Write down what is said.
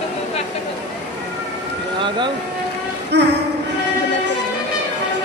Aga.